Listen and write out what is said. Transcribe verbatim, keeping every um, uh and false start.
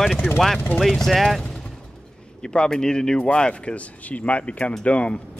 But if your wife believes that, you probably need a new wife, 'cause she might be kinda dumb.